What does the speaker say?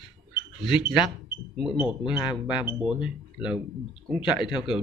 Zigzag mũi 1, mũi 2, mũi 3, mũi 4 ấy, là cũng chạy theo kiểu.